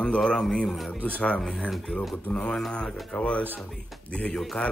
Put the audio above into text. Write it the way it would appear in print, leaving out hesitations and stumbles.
Ahora mismo, ya tú sabes, mi gente, loco, tú no ves nada que acaba de salir. Dije yo, cara.